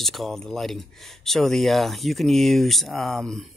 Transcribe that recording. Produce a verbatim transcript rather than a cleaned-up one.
It's called the lighting. So the uh, you can use um,